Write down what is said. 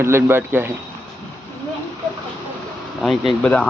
લઈને બાટક્યા છે. અહીં કંઈક બધા.